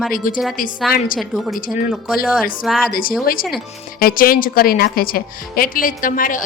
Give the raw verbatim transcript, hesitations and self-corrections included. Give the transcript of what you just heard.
મારી ગુજરાતી શાન છે ઢોકળી, જેનો કલર, સ્વાદ જે હોય છે ને એ ચેન્જ કરી નાખે છે. એટલે જ તમારે.